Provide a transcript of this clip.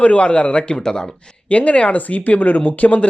പരിവാറുകാർ ഇറക്കി വിട്ടതാണ്. എങ്ങനെയാണ് CPM-ൽ ഒരു മുഖ്യമന്ത്രി